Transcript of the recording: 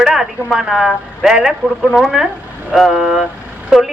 விட அதிகமா நான் வேலை கொடுக்கணும்னு சொல்லி.